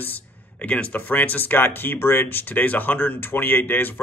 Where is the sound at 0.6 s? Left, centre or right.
Left.